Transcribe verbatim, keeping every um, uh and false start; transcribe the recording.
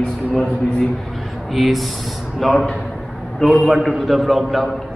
He's too much busy. He is not don't want to do the vlog now.